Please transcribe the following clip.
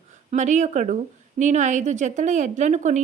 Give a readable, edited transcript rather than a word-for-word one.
మరి ఒకడు, నేను 5 జతల ఎడ్లను కొని.